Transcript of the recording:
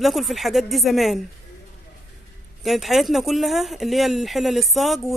بناكل في الحاجات دي زمان، كانت حياتنا كلها اللي هي الحلل الصاج.